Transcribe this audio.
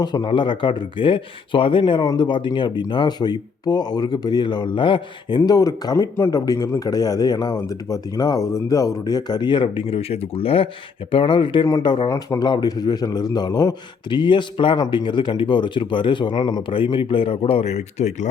So நல்ல record இருக்குது. So அதே நேரம் வந்து பார்த்தீங்க அப்படின்னா, ஸோ இப்போது அவருக்கு பெரிய லெவலில் எந்த ஒரு கமிட்மெண்ட் அப்படிங்கிறதும் கிடையாது. ஏன்னா வந்துட்டு பார்த்தீங்கன்னா அவர் வந்து அவருடைய கரியர் அப்படிங்கிற விஷயத்துக்குள்ளே எப்போ வேணாலும் ரிட்டையர்மெண்ட் அவர் அனௌன்ஸ் பண்ணலாம் அப்படிங்கிற சுச்சுவேஷனில் இருந்தாலும் 3 இயர்ஸ் பிளான் அப்படிங்கிறது கண்டிப்பாக அவர் வச்சிருப்பார். ஸோ அதனால் நம்ம பிரைமரி பிளேயராக கூட அவரை வைத்து வைக்கலாம்.